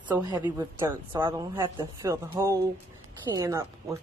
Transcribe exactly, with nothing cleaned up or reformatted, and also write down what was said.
So heavy with dirt, so I don't have to fill the whole can up with.